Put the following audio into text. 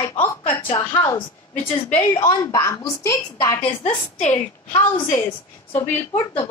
Of Katcha house, which is built on bamboo sticks, that is the stilt houses. So we'll put the